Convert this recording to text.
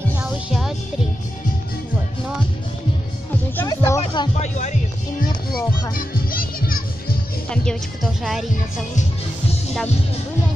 Меня уезжают 3. Вот, но это очень плохо. И мне плохо. Там девочку тоже Арина зовут. Да, мы с ней были.